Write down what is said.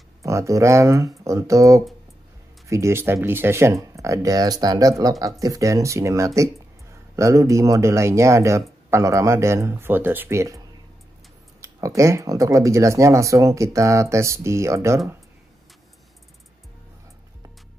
Pengaturan untuk video stabilization ada standar, lock, aktif, dan cinematic. Lalu di mode lainnya ada panorama dan photosphere. Oke, untuk lebih jelasnya langsung kita tes di outdoor.